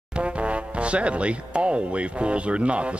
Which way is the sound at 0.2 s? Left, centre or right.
Right.